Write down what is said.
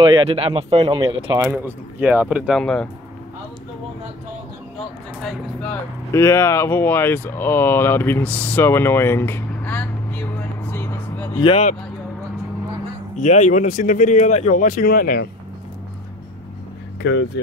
Oh yeah, I didn't have my phone on me at the time. It was, yeah, I put it down there. I was the one that told him not to take his phone. Yeah, otherwise, oh, that would have been so annoying. And you wouldn't see this video that you're watching right now. Yeah, you wouldn't have seen the video that you're watching right now. Because, you